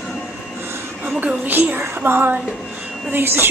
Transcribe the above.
I'm gonna go over here behind where they used to shoot.